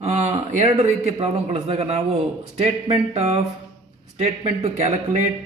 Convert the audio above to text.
ಎರಡು ರೀತಿ ಪ್ರಾಬ್ಲಮ್ ಕಳಿಸಿದಾಗ ನಾವು statement to calculate.